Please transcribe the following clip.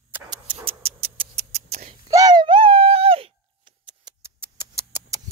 Glory boy!